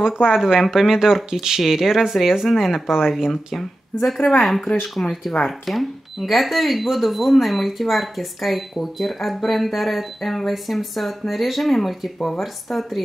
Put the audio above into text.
Выкладываем помидорки черри, разрезанные на половинки. Закрываем крышку мультиварки. Готовить буду в умной мультиварке Sky Cooker от бренда Red M800 на режиме мультиповар 130.